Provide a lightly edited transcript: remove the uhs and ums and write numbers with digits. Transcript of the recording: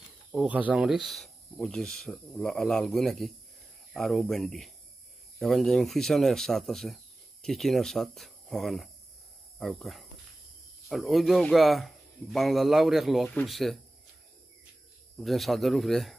ও কাঁচামরিচ, which is লাল গুই নাকি, আর ও ভেন্ডি। এখন যে পিছনে এক ছাদ আছে, কিচেনর ছাদ, ওখানে। আউকা। আর ওই যে বাংলা লাউর এক লত উঠছে, যে ছাদর উপরে।